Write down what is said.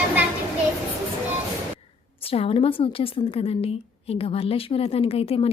శ్రావణ మాసం వచ్చేస్తుంది కదండి. ఇంకా వరలక్ష్మి వ్రతానికి అయితే మన